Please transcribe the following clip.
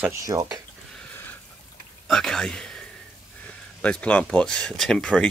Such shock. Okay, those plant pots are temporary.